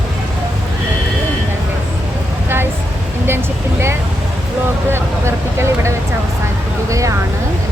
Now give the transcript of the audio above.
Guys, ഇൻറ്റേൺഷിപ്പിന്റെ vlog വെറുപ്പിക്കൽ ഇവിടെ വെച്ച് അവസാനിപ്പിക്കുകയാണ്.